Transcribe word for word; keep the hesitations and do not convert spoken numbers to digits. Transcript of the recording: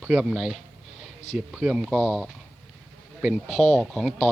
เพื่อมไหน เสียเพื่อมก็ เป็นพ่อของตอน